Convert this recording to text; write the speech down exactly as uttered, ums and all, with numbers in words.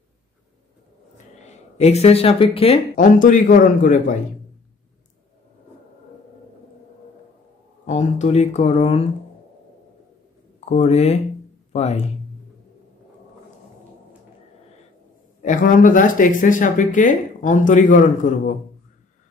X এর সাপেক্ষে অন্তরীকরণ করে পাই, অন্তরীকরণ করে পাই। এখন আমরা জাস্ট এক্স এর সাপেক্ষে অন্তরীকরণ করব।